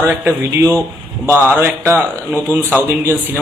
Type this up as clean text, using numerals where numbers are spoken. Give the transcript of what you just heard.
আরও একটা ভিডিও বা আরও একটা নতুন south Indian cinema.